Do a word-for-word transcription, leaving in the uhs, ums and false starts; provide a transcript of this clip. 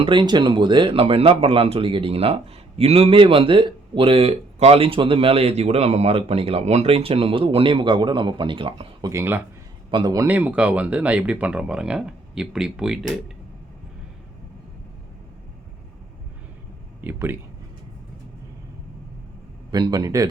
ஒன்றரை இன்ச் என்னும்போது நம்ம என்ன பண்ணலான்னு சொல்லி கேட்டிங்கன்னா, இன்னுமே வந்து ஒரு கால் இன்ச் வந்து மேலே ஏற்றி கூட நம்ம மார்க் பண்ணிக்கலாம். ஒன்றரை இன்ச் என்னும்போது ஒன்றே முக்கால் கூட நம்ம பண்ணிக்கலாம். ஓகேங்களா? இப்போ அந்த ஒன்றே முக்கால் வந்து நான் எப்படி பண்ணுறேன் பாருங்கள். இப்படி போயிட்டு இப்படி பெண்ட் பண்ணிவிட்டு.